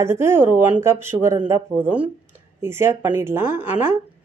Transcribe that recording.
அதுக்கு ஒரு 1 cup sugar இருந்தால் போதும், ஈஸியாக பண்ணிடலாம். ஆனால்